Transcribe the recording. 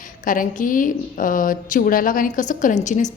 कारण की चिवड्याला आणि कसं क्रंचीनेस.